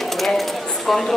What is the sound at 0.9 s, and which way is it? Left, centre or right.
Speech, centre.